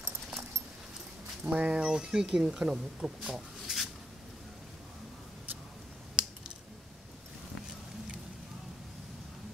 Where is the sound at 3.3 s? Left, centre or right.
Centre.